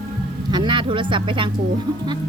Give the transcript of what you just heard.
หันหน้าโทรศัพท์ไปทางปู่